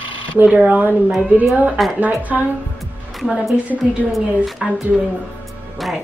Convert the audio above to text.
Later on in my video at nighttime, what I'm basically doing is I'm doing like